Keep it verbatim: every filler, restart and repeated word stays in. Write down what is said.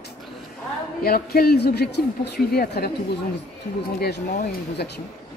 Et alors, quels objectifs vous poursuivez à travers tous vos, tous vos engagements et vos actions?